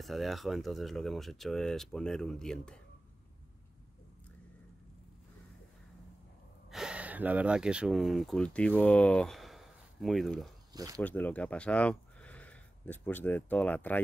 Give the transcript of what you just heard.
De ajo, entonces lo que hemos hecho es poner un diente. La verdad que es un cultivo muy duro, después de lo que ha pasado, después de toda la tralla.